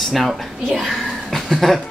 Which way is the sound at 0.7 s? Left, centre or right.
Centre.